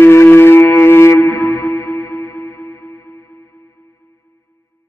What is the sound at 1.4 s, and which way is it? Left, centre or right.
Music, left.